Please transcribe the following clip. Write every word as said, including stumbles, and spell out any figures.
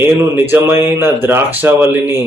నేను నిజమైన ద్రాక్షవల్లిని.